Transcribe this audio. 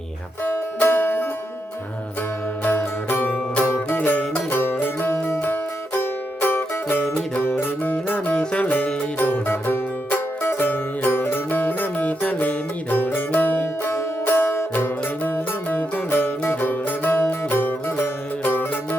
ครับ ลาลาลาโดโดมิเรมิโดเรมี เรมิโดเรมีลามีซาเลโดลาโด เรโดเรมีลามีซาเลมิโดเรมี โดเรมีลามีซาเลมิโดเรมีโดเรโดเรมี